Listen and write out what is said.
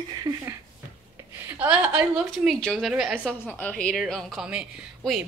I love to make jokes out of it. I saw a hater comment. Wait,